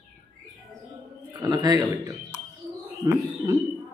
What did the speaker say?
खाना खाएगा बेटा?